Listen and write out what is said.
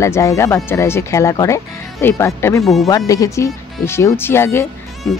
জায়গা, বাচ্চারা এসে খেলা করে। তো এই পার্কটা আমি বহুবার দেখেছি, এসেওছি আগে, কিন্তু।